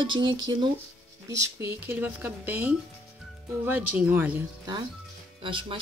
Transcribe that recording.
Aqui no biscuit, que ele vai ficar bem curvadinho, olha, tá? Eu acho mais